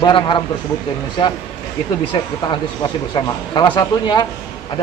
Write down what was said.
Barang haram tersebut ke Indonesia itu bisa kita antisipasi bersama. Salah satunya ada.